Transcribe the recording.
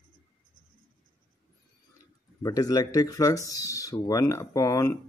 What is electric flux? 1 upon